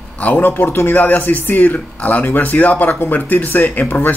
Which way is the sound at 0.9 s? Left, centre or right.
Left.